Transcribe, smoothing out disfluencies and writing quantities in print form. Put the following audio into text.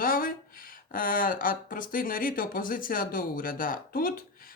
А простий нарід — опозиція до уряду. Тут.